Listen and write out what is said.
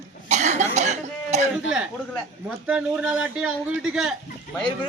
எங்க வீட்டுக்கு கொடுக்கல. கொடுக்கல. மொத்தம் 100 நாள் அட்டையும் அவங்க வீட்டுக்கு. மயிர்.